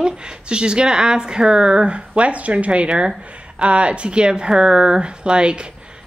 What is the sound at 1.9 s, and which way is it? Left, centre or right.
Speech, right.